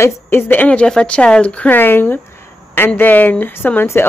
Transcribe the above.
It's the energy of a child crying, and then someone say,